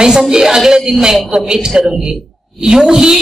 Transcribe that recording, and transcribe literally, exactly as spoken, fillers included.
मैं समझी अगले दिन मैं उनको मीट करूंगी। यूं ही।